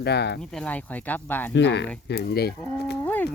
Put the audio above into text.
มีแต่ไล่ข่อยกลับบ้านพี่น้องเอ้ย นั่นเด้ โอ้ย